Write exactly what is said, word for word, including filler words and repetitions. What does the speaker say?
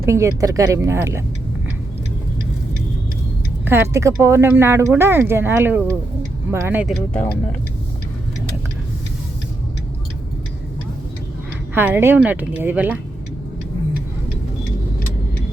Shopping చేస్తారు కరీంనగర్లో. కార్తీక పౌర్ణమి నాడు కూడా జనాలు బాగానే తిరుగుతూ ఉన్నారు. హాలిడే ఉన్నట్టుంది అది వల్ల.